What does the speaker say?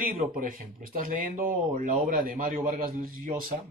Libro, por ejemplo, estás leyendo la obra de Mario Vargas Llosa.